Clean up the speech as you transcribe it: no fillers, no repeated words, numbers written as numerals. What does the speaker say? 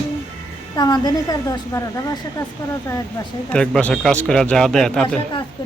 আমাদের আর 10-12টা বাসা কাজ করা যায়, এক বাসায়। তো এক বাসায় কাজ করে যা দেয় তাতে কাজ।